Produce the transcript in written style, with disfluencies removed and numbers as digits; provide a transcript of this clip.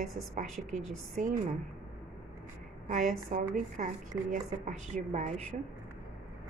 Essas partes aqui de cima, aí é só vincar aqui essa parte de baixo.